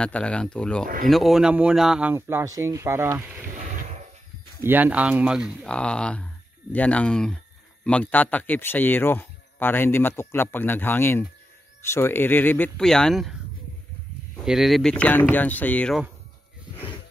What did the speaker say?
Talagang tulo. Inuuna muna ang flashing para yan ang magtatakip sa yero para hindi matuklap pag naghangin. So iriribit po yan. Iriribit yan dyan sa yero.